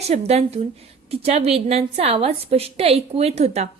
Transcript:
शब्दांतून तिच्या वेदनांचा आवाज स्पष्ट ऐकू येत होता.